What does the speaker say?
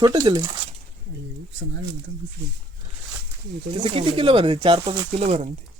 छोटं चले. त्याचं किती किलो भरते? 4-5 किलो भरण ते.